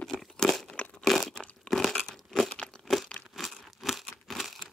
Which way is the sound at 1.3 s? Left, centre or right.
Centre.